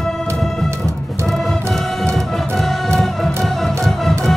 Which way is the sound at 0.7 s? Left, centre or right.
Right.